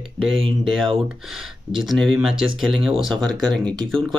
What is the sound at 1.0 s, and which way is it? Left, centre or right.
Speech, centre.